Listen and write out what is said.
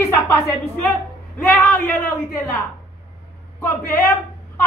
Ki sa k pase, misye? Lè Ariel Henry te la kòm PM.